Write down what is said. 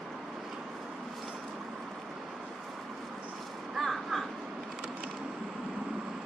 हाँ।